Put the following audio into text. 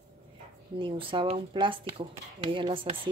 Ni usaba un plástico, ella las hacía.